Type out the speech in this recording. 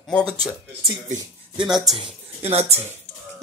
Marvin Trap TV. Then I T. Then I T.